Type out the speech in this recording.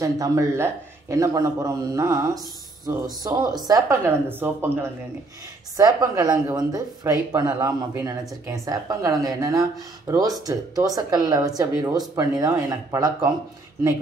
தமிழில் என்ன பண்ண போகிறோம்னா, சேப்பங்கிழங்கு, சோப்பங்கிழங்குங்க, சேப்பங்கிழங்கு வந்து ஃப்ரை பண்ணலாம் அப்படின்னு நினச்சிருக்கேன். சேப்பங்கிழங்கு என்னென்னா ரோஸ்ட்டு தோசைக்கல்லில் வச்சு அப்படியே ரோஸ்ட் பண்ணி தான் எனக்கு பழக்கம். இன்றைக்கி.